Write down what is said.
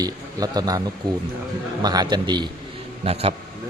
รัตนานุกูล มหาจันดี นะครับ